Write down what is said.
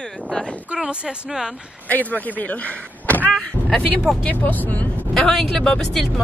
Ute. Går det an å se snøen? Jeg er tilbake i bilen. Jeg fikk en pakke i posten. Jeg har egentlig bare bestilt.